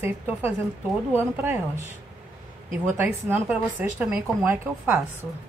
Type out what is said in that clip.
Sempre tô fazendo todo ano pra elas. E vou estar ensinando pra vocês também como é que eu faço.